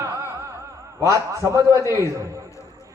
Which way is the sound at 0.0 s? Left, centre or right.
Right.